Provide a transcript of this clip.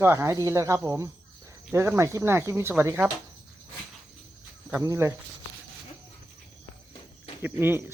ก็หายดีแล้วครับผม เจอกันใหม่คลิปหน้าคลิปนี้สวัสดีครับ ทำนี้เลย คลิปนี้